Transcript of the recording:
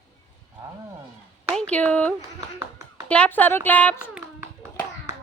Thank you. Claps, Aru, claps.